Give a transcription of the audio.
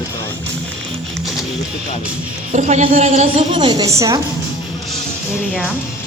Прохання до райдера зупинитися. Ілля.